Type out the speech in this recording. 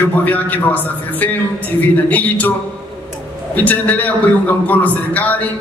Vyombo vyake vya Wasafi FM, TV na digital vitaendelea kuiunga mkono serikali.